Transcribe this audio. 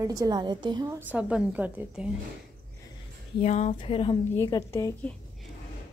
जला लेते हैं और सब बंद कर देते हैं, या फिर हम ये करते हैं कि।